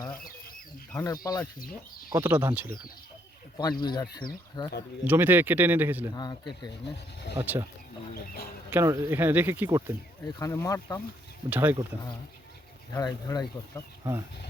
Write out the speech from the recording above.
ধানের পালা ছিল। কতটা ধান ছিল এখানে? 5 বিঘা ছিল স্যার। জমি থেকে কেটে এনে রেখেছিলেন? হ্যাঁ, কেটে এনে। আচ্ছা, কেন এখানে রেখে কি করতেন? এখানে মারতাম। ঝাড়াই করতেন? হ্যাঁ, ঝাড়াই ঝাড়াই করতাম। হ্যাঁ।